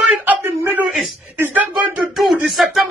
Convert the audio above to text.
Of the Middle East is not going to do the September.